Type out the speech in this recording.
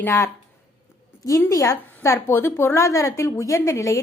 India தற்போது பொருளாதாரத்தில் உயர்ந்த நிலையை.